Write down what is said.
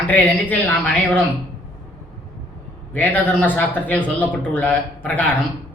அன்றைய தினத்தில் நாம் அனைவரும் வேத தர்ம சாஸ்திரத்தில் சொல்லப்பட்டுள்ள பிரகாரம்.